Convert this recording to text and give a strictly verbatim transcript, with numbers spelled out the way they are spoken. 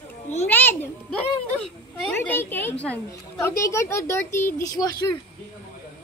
Red. Ganun dun. Birthday cake. Saan? Birthday card or dirty dishwasher.